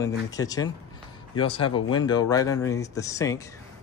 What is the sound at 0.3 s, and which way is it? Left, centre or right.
Speech, centre.